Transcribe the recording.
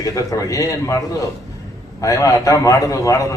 ಗೆದ್ದ ಏನು ಮಾಡಿದ್ರು, ಆಯಮ್ಮ ಹಠ ಮಾಡಿದ್ರು ಮಾಡಿದ್ರು.